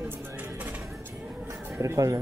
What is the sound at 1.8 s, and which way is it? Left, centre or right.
Speech, right.